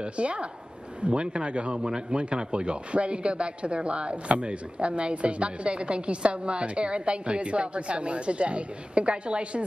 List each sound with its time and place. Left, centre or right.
0.0 s speech: right